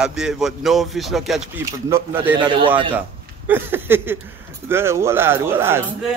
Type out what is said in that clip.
But no fish no catch people, nothing not in the water. Hold on, hold on.